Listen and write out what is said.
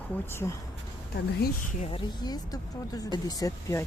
Хоче. Так, гейхери є до продажу 55.